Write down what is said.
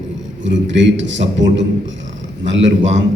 ഒരു ഗ്രേറ്റ് സപ്പോർട്ടും നല്ലൊരു വാം.